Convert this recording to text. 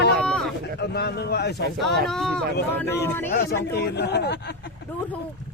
เอาน้านึกว่าไอ้สอง ตอนอตอนอนี่ สองตีน ดูถูก.